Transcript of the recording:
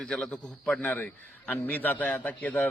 त्याला तर खूप पडणार आहे. आणि मी जात आहे आता केदार.